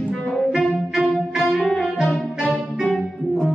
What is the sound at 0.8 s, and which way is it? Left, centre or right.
Music, centre.